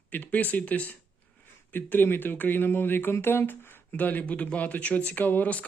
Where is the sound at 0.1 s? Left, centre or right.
Left.